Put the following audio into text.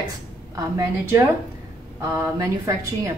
Manager, Manufacturing and